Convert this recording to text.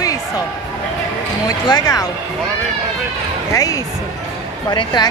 Isso, ó. Muito legal. É isso. Bora entrar.